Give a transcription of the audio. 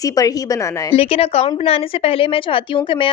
पर ही बनाना है। लेकिन अकाउंट बनाने से पहले मैं चाहती हूँ कि मैं